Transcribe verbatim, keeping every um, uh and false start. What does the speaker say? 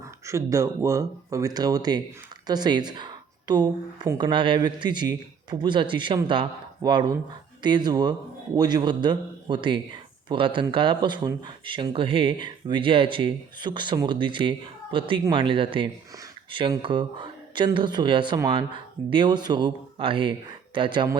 शुद्ध व पवित्र होते. तसेच तो फुंकणाऱ्या व्यक्तीची फुफ्फुसाची क्षमता वाढून तेज व ओजवृद्ध होते. पुरातन काळापासून शंख हे विजयाचे, सुखसमृद्धीचे प्रतीक मानले जाते. शंख चंद्रसूर्यासमान देवस्वरूप आहे. त्याच्यामध्ये.